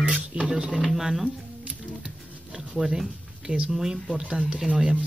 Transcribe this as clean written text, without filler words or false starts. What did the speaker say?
Los hilos de mi mano. Recuerden que es muy importante que no vayamos